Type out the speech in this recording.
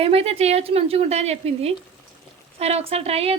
ఏమైతే చేయొచ్చు, మంచిగా ఉంటుందని చెప్పింది. సరే ఒకసారి ట్రై.